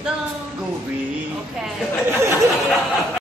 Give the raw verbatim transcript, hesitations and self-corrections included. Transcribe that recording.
Go away. Okay.